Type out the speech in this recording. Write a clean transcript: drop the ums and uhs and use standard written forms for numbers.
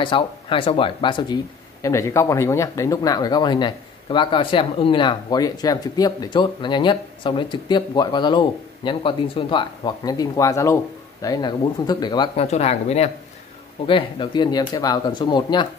26 267 369. Em để trên góc màn hình nhé. Đấy, lúc nào để góc màn hình này các bác xem ưng như nào gọi điện cho em trực tiếp để chốt là nhanh nhất, xong đến trực tiếp gọi qua Zalo, nhắn qua tin số điện thoại hoặc nhắn tin qua Zalo. Đấy là có bốn phương thức để các bác chốt hàng của bên em. Ok, đầu tiên thì em sẽ vào cần số 1 nhá.